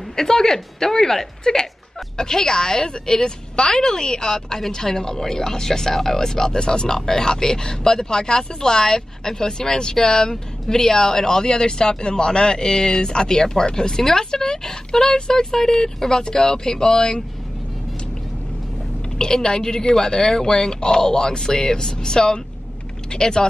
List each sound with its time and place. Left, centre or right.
0.1 s a woman's voice: centre
19.1 s a woman's voice: centre